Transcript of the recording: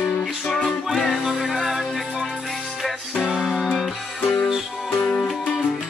Y solo puedo regalarte con tristeza lo que soy.